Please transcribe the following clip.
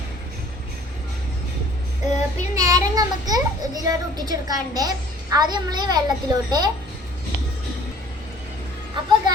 പിന്നെ നേരെ നമുക്ക് ഇതിലോട്ട് ഒട്ടിച്ചെടുക്കാണ്ട് ആദ്യം നമ്മൾ വെള്ളത്തിലോട്ട്. അപ്പോൾ.